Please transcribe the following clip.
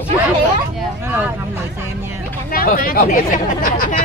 Hello, không người xem nha.